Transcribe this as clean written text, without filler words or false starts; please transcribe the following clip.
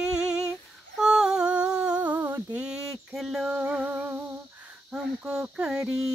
ओ देख लो हमको करीब।